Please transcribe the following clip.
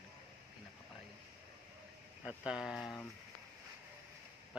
Pinakapayo. At